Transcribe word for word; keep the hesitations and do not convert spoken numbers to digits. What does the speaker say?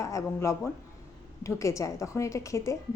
এবং লবণ ঢুকে যায়, তখন এটা খেতে।